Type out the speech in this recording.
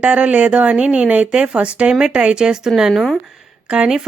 లేదో అని నేనైతే ఫస్ట్ టైమే ట్రై చేస్తున్నాను. కానీ.